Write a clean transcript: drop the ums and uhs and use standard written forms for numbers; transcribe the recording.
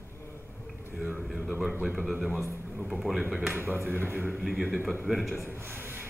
Ir dabar Klaipėda papuolė į tokią situaciją ir lygiai taip pat verčiasi.